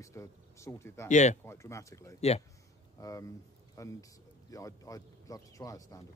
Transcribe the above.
Sorted that out quite dramatically. Yeah. And yeah, I'd love to try a standard.